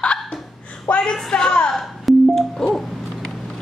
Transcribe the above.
Why did it stop? Ooh.